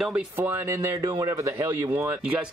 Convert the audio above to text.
Don't be flying in there doing whatever the hell you want. You guys